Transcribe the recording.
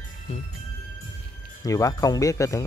Nhiều bác không biết cái tưởng.